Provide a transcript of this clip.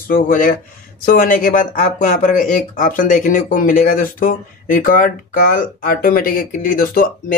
Show हो जाएगा। Show होने के बाद आपको यहाँ पर एक ऑप्शन देखने को मिलेगा दोस्तों, record call automatically. दोस्तों।